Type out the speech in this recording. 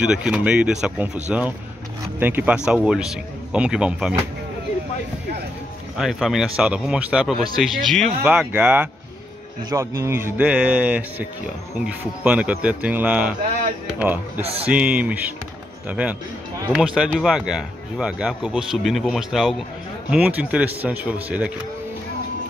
Aqui no meio dessa confusão, tem que passar o olho sim. Vamos que vamos, família. Aí, família Sauda, vou mostrar pra vocês devagar joguinhos de DS aqui, ó. Kung Fu Panda, que eu até tenho lá, ó, The Sims, tá vendo? Eu vou mostrar devagar, devagar, porque eu vou subindo e vou mostrar algo muito interessante pra vocês aqui.